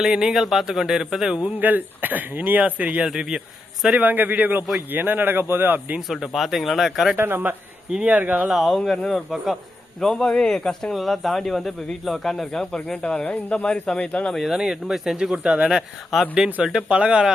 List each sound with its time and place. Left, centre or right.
0.0 s speech: centre
1.5 s speech: right
3.0 s speech: centre
3.9 s speech: right
6.0 s speech: centre
7.2 s speech: right
8.0 s speech: right
8.4 s speech: centre
10.9 s speech: centre
14.3 s speech: centre
16.1 s speech: centre
16.9 s speech: right